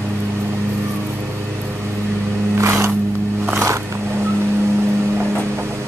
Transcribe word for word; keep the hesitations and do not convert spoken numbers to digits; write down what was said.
(no speech)